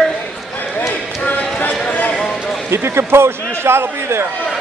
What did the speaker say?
Keep your composure. Your shot will be there.